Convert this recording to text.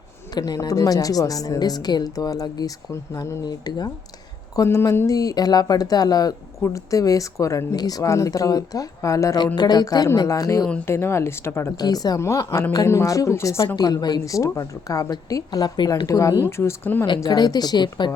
ఇక్కడ నేను అదే మంచిగా వస్తుంది. స్కేల్తో అలా గీసుకుంటున్నాను నీట్గా. కొంతమంది ఎలా పడితే అలా కుడితే వేసుకోరండి. గీసుకున్న తర్వాత వాళ్ళ రౌండ్ ప్రకారం అలానే ఉంటేనే వాళ్ళు ఇష్టపడతారు. గీసామో మనం ఏం మార్పులు చేసినా కొంతమంది ఇష్టపడరు. కాబట్టి అలా అలాంటి వాళ్ళని చూసుకుని మనం ఎక్కడైతే షేప్.